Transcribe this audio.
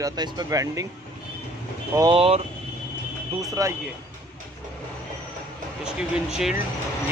जाता है इस पर बैंडिंग। और दूसरा ये इसकी विंडशील्ड।